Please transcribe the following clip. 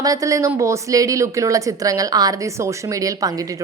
സ്ഥാപനത്തിൽ നിന്നും boss lady ലുക്കിലുള്ള ചിത്രങ്ങൾ ആരതി സോഷ്യൽ മീഡിയയിൽ പങ്കിട്ടിട്ടുണ്ട്.